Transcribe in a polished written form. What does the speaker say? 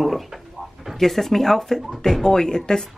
Y ese es mi outfit de hoy. Este es